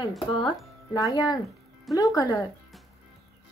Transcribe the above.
L for lion, blue color.